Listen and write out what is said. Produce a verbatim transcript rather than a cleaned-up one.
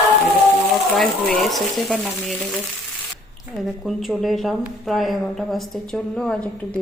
এরকম আমার প্রায় হয়ে এসেছে, এবার নামিয়ে নেব। দেখুন চলে এলাম, প্রায় এগারোটা বাজতে চললো। আজ একটু।